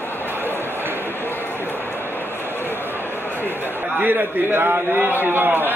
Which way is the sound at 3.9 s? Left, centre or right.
Right.